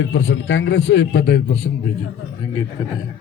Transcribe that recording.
Percent Congress, 25% BJP. ಹಂಗೈತೆ ಕತೆ.